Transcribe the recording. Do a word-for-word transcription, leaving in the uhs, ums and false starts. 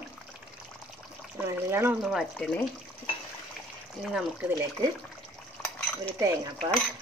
നല്ലോണം ഒന്ന് വറ്റണേ. ഇനി നമുക്കിതിലേക്ക് ഒരു തേങ്ങാപ്പാൽ.